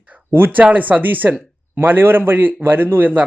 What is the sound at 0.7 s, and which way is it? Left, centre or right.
A man's voice, right.